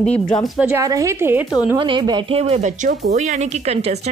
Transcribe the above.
Drums बजा रहे थे तो उन्होंने बैठे हुए बच्चों को यानी कि कंटेस्टेंट।